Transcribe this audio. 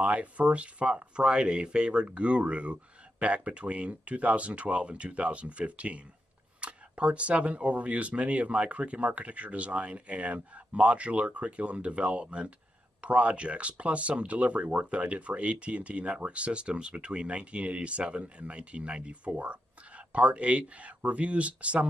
My First Friday favorite guru back between 2012 and 2015. Part 7 overviews many of my curriculum architecture design and modular curriculum development projects, plus some delivery work that I did for AT&T Network Systems between 1987 and 1994. Part 8 reviews some